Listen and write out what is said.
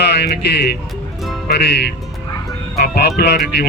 ఆయనకి మరి ఆ పాపులారిటీ.